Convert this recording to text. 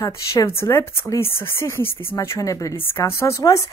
შევძლებ წყლის სიხისტის მაჩვენებლის განსაზღვრას.